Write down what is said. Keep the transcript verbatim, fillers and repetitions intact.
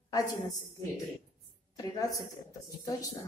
одиннадцать лет. Нет, тринадцать. тринадцать лет, точно.